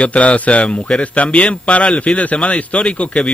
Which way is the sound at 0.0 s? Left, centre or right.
Left.